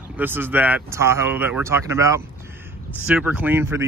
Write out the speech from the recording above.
This is that Tahoe that we're talking about. Super clean for the